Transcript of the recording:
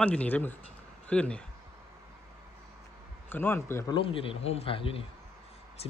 อนอยู่นี่ได้มื้อคืนนี่ ก็นอนเปิดพัดลมอยู่นี่ ห่มผ้าอยู่นี่ สิ